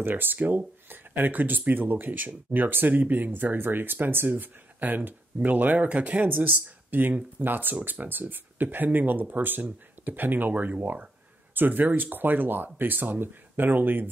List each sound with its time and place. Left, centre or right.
0.0 s speech: right